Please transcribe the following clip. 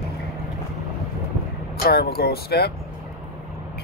Car will go step.